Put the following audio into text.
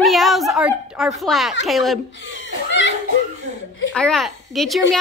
Meows are flat, Caleb. All right, get your meow.